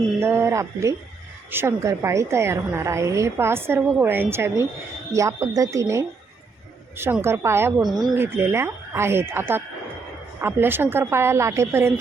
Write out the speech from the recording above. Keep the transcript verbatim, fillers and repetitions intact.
सुंदर आपली शंकरपाळी तयार होणार आहे. हे पहा, सर्व गोळ्यांच्या मी या पद्धतीने शंकरपाळ्या बनवून घेतलेल्या आहेत. आता आपल्या शंकरपाळ्या लाटेपर्यंत.